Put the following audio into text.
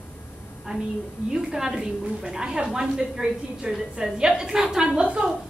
I mean, you've got to be moving. I have one fifth grade teacher that says, yep, it's math time, let's go.